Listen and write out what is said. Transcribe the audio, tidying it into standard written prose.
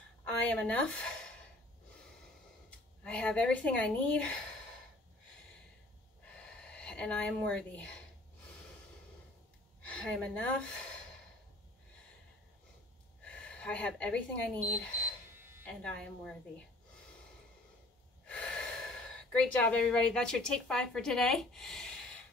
I am enough. I have everything I need, and I am worthy. I am enough. I have everything I need, and I am worthy. Great job, everybody. That's your take 5 for today.